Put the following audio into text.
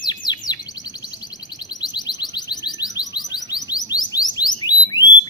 (no speech)